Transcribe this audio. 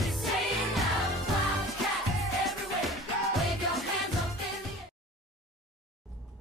Say it now, Wildcats everywhere. Wave your hands up in the air.